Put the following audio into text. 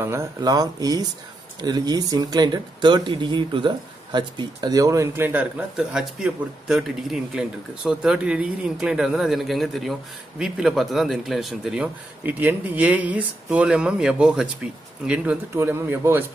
Long is inclined 30 degree to the HP. அது எவ்வளோ இன்க்ளைண்டாக இருக்குன்னா ஹெச்பியை பொறுத்து 30 டிகிரி இன்க்ளைண்ட் இருக்கு. ஸோ 30 டிகிரி இன்க்ளைண்டாக இருந்தால் அது எனக்கு எங்கே தெரியும்? விபியில் பார்த்தா தான் அந்த இன்க்ளைனேஷன் தெரியும். It end A is 12 mm above HP. End வந்து 12 mm எபோவ்.